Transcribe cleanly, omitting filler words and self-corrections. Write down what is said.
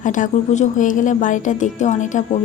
আর ঠাকুর পুজো হয়ে গেলে বাড়িটা দেখতে অনেকটা।